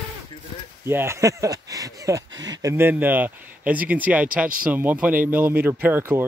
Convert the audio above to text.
Yeah. And then, as you can see, I attached some 1.8 millimeter paracord.